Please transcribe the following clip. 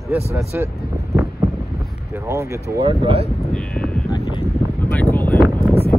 Yeah, so that's it. Get home, get to work, right? Yeah. I might call in. We'll see.